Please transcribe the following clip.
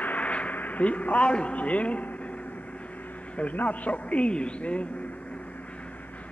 Theology is not so easy.